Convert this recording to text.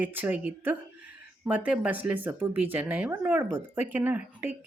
ಹೆಚ್ಚಾಗಿತ್ತು. ಮತ್ತು ಬಸಳೆ ಸೊಪ್ಪು ಬೀಜನ ನೀವು ನೋಡ್ಬೋದು. ಓಕೆನಾ? ಟೇಕ್.